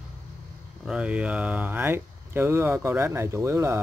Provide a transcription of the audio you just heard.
Rồi ấy chứ con red này chủ yếu là.